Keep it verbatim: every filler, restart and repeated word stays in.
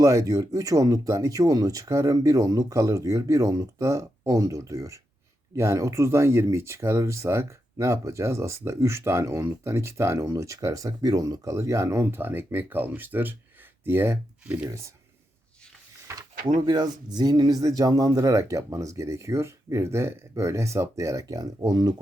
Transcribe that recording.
Kolay diyor. üç onluktan iki onluğu çıkarırım, bir onluk kalır diyor. bir onluk da ondur diyor. Yani otuzdan yirmiyi çıkarırsak ne yapacağız? Aslında üç tane onluktan iki tane onluğu çıkarırsak bir onluk kalır. Yani on tane ekmek kalmıştır diyebiliriz. Bunu biraz zihninizde canlandırarak yapmanız gerekiyor. Bir de böyle hesaplayarak, yani onluk.